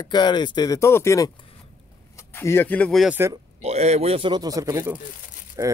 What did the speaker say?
Nácar, de todo tiene. Y aquí les voy a hacer otro acercamiento.